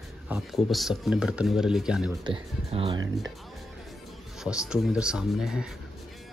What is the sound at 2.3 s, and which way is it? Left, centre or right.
Speech, centre.